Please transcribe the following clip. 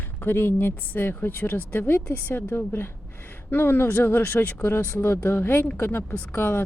Коріння це хочу роздивитися добре. Ну, воно вже в горшочку росло довгенько, напускало.